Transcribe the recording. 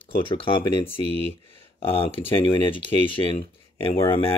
cultural competency, continuing education, and where I'm at.